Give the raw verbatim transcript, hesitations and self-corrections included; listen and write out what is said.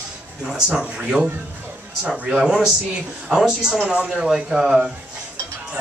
You know, that's not real. It's not real. I want to see, I want to see someone on there like, uh,